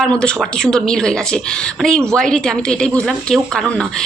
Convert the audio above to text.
মধ্যে সবার কি সুন্দর মিল হয়ে গেছে। মানে এই ওয়াইডিতে আমি তো এটাই বুঝলাম, কেউ কারণ না।